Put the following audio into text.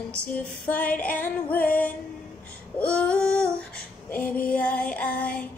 To fight and win. Ooh, maybe I.